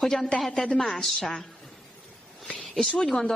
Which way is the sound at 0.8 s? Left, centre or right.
Centre.